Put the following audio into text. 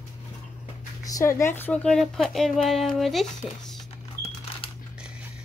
So next we're going to put in whatever this is.